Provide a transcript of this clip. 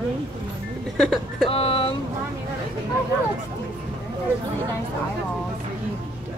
Really nice eyeballs.